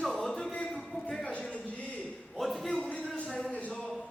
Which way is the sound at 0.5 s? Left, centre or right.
Left.